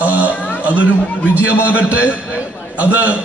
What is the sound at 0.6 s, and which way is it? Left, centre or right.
A man's voice, right.